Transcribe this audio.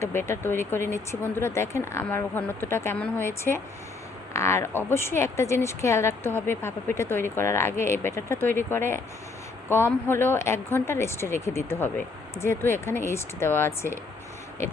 Better তৈরি করে নিচ্ছি বন্ধুরা। দেখেন আমার ঘনত্বটা কেমন হয়েছে। আর অবশ্যই একটা জিনিস খেয়াল রাখতে হবে, ভাপা পিঠা তৈরি করার আগে এই ব্যাটারটা তৈরি করে কম হলেও 1 ঘন্টা রেস্টে রেখে দিতে হবে, যেহেতু এখানে ইস্ট দেওয়া আছে।